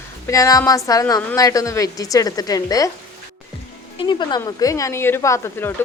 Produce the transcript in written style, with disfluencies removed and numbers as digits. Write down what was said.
അപ്പോൾ ഞാൻ ആ മസാല നന്നായിട്ടൊന്ന് വറ്റിച്ചെടുത്തിട്ടുണ്ട്. ഇനിയിപ്പോൾ നമുക്ക് ഞാൻ ഈ ഒരു പാത്രത്തിലോട്ട്